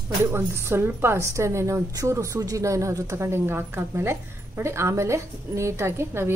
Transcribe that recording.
ನೋಡಿ, ಒಂದು ಸ್ವಲ್ಪ ಅಷ್ಟೇನೆ ಒಂದು ಚೂರು ಸೂಜಿನ ಏನಾದರೂ ತಗೊಂಡು ಹಿಂಗೆ ಹಾಕಾದ್ಮೇಲೆ ನೋಡಿ, ಆಮೇಲೆ ನೀಟಾಗಿ ನಾವು.